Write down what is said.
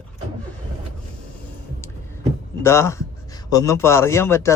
ഇതാ ഒന്നും പറയാൻ പറ്റാ.